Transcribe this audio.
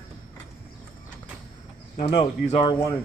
Now note, these are 1 and